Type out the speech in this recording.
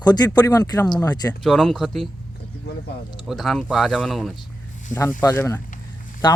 ক্ষতির পরিমাণ কিরম মনে হচ্ছে? চরম ক্ষতি, ও ধান পাওয়া যাবে না মনে হচ্ছে। ধান পাওয়া যাবে না। তা।